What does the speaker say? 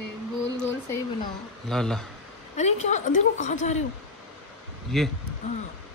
गोल गोल सही बनाओ। ला ला। अरे क्या देखो कहाँ जा रहे हो ये? हाँ।